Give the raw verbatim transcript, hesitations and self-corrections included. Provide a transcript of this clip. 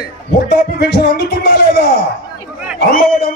వృద్ధాప్య పెన్షన్ అందుతుందా లేదా? అమ్మఒడి.